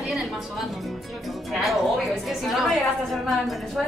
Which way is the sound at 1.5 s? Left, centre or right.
Centre.